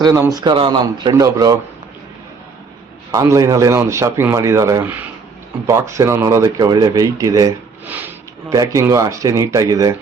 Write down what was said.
ನಮಸ್ಕಾರ. ನಮ್ಮ ಫ್ರೆಂಡ್ ಒಬ್ಬರು ಆನ್ಲೈನಲ್ಲಿ ಏನೋ ಒಂದು ಶಾಪಿಂಗ್ ಮಾಡಿದ್ದಾರೆ. ಬಾಕ್ಸ್ ಏನೋ ನೋಡೋದಕ್ಕೆ ಒಳ್ಳೆ ವೆಯ್ಟ್ ಇದೆ, ಪ್ಯಾಕಿಂಗು ಅಷ್ಟೇ ನೀಟಾಗಿದೆ.